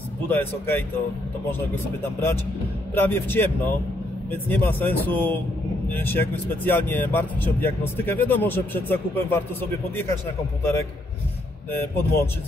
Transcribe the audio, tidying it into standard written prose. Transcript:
Buda jest ok, to można go sobie tam brać prawie w ciemno, więc nie ma sensu się jakoś specjalnie martwić o diagnostykę. Wiadomo, że przed zakupem warto sobie podjechać na komputerek, podłączyć.